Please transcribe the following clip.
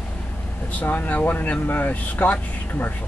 It's on one of them Scotch commercials.